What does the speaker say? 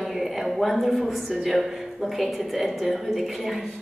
You a wonderful studio located at the Rue de Cléry.